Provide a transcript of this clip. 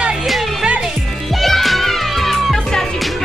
Are you ready? Yeah! Statue.